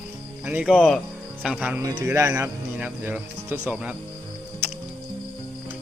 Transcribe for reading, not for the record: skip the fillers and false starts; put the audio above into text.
อันนี้ก็สั่งผ่านมือถือได้นะครับนี่นะครับ เดี๋ยวทดสอบนะครับ